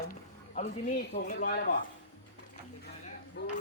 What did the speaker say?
เอาลุงจิมมี่ส่งเรียบร้อยแล้วบอก